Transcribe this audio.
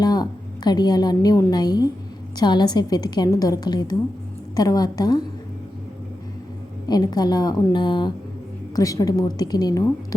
కడియాలు అన్నీ ఉన్నాయి. చాలాసేపు వెతికాను, దొరకలేదు. తర్వాత వెనకాల ఉన్న కృష్ణుడి మూర్తికి నేను.